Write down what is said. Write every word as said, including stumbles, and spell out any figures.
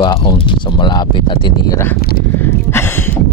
Baon sa malapit na tinira.